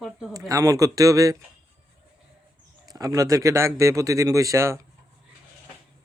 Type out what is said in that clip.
আমল করতে হবে। আপনাদেরকে ডাকবে প্রতিদিন বৈশা।